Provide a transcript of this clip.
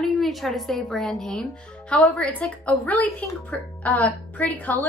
Not even gonna try to say brand name. However, it's like a really pink, pretty color.